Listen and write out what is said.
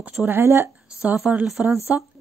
دكتور علاء سافر لفرنسا.